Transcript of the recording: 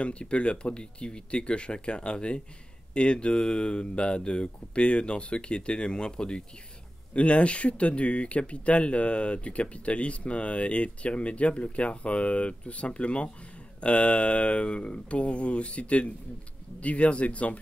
Un petit peu la productivité que chacun avait et de couper dans ceux qui étaient les moins productifs. La chute du capitalisme est irrémédiable car tout simplement, pour vous citer divers exemples.